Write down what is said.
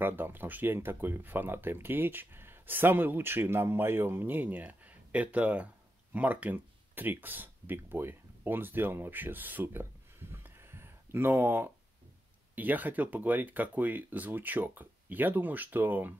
Продам, потому что я не такой фанат MTH. Самый лучший, на мое мнение, это Märklin Trix Big Boy. Он сделан вообще супер. Но я хотел поговорить, какой звучок. Я думаю, что